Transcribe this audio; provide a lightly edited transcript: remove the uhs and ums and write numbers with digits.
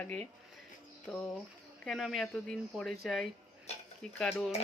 আগে। তো কেন আমি এতদিন পরে যাই, কি কারণ?